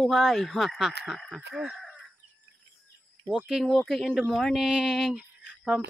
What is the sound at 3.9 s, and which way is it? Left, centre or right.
A man's voice, centre.